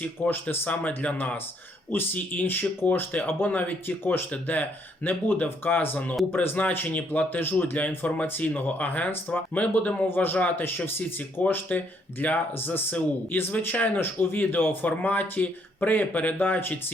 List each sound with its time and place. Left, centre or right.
0.0 s a man's voice: left